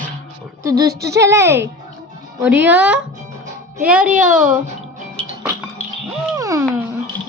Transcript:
তুই দুষ্টু ছেলে। ওরিও, এ ওরিও।